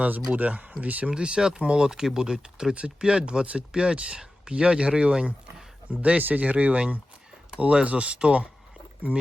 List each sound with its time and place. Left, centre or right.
0.0 s speech: right
1.1 s speech: centre